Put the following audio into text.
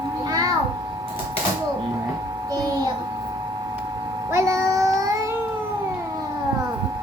อ้าว มีไหม เจ็บ ไว้เลย